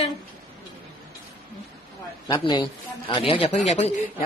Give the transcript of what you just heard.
นับหนึ่งเอาเดี๋ยวอย่าเพิ่งอย่าเพิ่ง